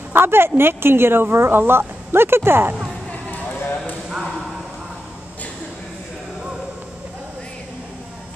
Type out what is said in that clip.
I bet Nick can get over a lot. Look at that.